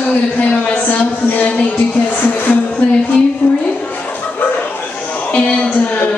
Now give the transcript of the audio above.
I'm going to play by myself, and then I think Duquette's going to come and play a few for you. And